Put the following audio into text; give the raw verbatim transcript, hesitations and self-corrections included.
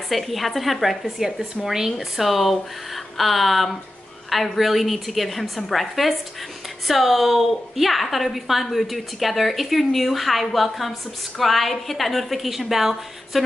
He hasn't had breakfast yet this morning, so um, I really need to give him some breakfast. So yeah, I thought it would be fun. We would do it together. If you're new, hi, welcome, subscribe, hit that notification bell so